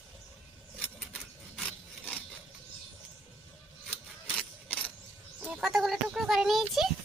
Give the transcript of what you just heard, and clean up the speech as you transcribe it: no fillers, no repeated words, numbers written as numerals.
আমি কতগুলো টুকরো করে নিয়েছি।